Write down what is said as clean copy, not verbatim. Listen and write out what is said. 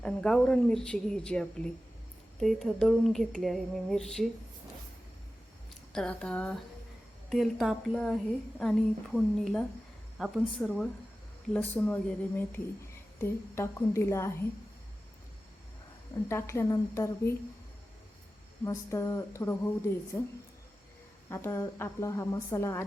आणि गावरान मिरची घ्यायची आपली. तर इथं दळून घेतली आहे मी मिरची. तर आता तेल तापलं आहे आणि फोडणीला आपण सर्व लसूण वगैरे मेथी ते टाकून दिलं आहे. आणि टाकल्यानंतर बी मस्त थोडं होऊ द्यायचं. आता आपला हा मसाला.